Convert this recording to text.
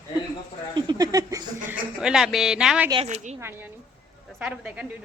ઓલા બે નાવા ગયા છે જી વાણીઓની. તો સારું, બધા કન્ટિન્યુ.